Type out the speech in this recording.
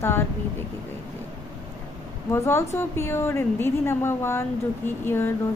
भी देखे गए थे। Was also appeared in Didi Number 1 जो कि ईयर।